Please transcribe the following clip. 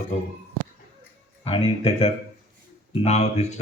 होतो आणि त्याच्यात नाव दिसलं.